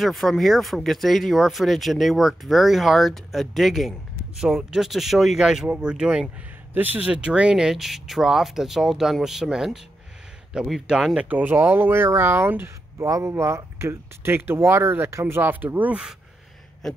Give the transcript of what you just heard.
Are from here, from Gathaithi Orphanage, and they worked very hard at digging. So just to show you guys what we're doing, this is a drainage trough that's all done with cement that we've done that goes all the way around, blah, blah, blah, to take the water that comes off the roof and